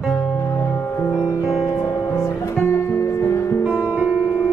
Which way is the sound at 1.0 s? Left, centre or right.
Left.